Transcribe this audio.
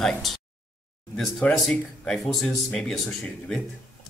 Height. This thoracic kyphosis may be associated with